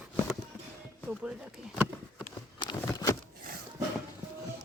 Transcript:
উপরে রাখি।